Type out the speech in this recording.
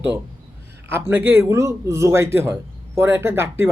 আপনাকে এগুলো যোগাইতে হয়, পরে একটা ঘাটতি।